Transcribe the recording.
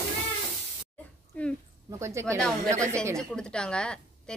இன்னும் கொஞ்சம் வந்து அவங்க செஞ்சு கொடுத்துட்டாங்க.